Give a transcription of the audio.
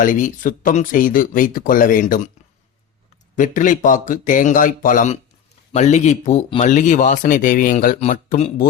கழுவி சுத்தம் செய்து வைத்து கொள்ள வேண்டும். வெற்றிலைப்பாக்கு, தேங்காய் பழம், மல்லிகைப்பூ, மல்லிகை வாசனை திரவியங்கள் மற்றும்.